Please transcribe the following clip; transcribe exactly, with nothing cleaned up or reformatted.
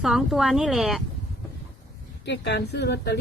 สองตัวนี่แหละ เกการซื้อลอตเตอรี่